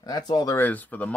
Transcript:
That's all there is for the